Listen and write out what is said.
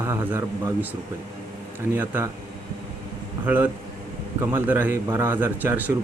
10,022 रुपये. आणि आता हळद कमाल दर आहे 12,400 रुपये.